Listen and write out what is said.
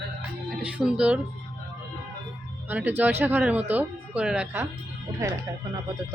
একটা সুন্দর অনেকটা জলসাঘরের মতো করে রাখা, উঠায় রাখা এখন আপাতত।